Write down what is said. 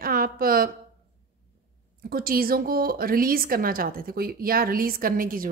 आप कुछ चीज़ों को रिलीज़ करना चाहते थे कोई, या रिलीज़ करने की।